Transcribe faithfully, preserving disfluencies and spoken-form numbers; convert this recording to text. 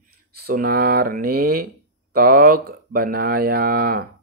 सुनार ने तौक बनाया।